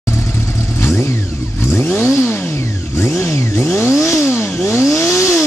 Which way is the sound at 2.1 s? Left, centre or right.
Left.